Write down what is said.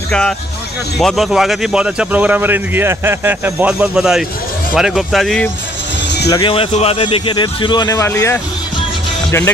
नमस्कार, बहुत बहुत स्वागत है, बहुत अच्छा प्रोग्राम अरेंज किया है, बहुत बहुत बधाई। हमारे गुप्ता जी लगे हुए हैं सुबह से। देखिए रेत शुरू होने वाली है, झंडे।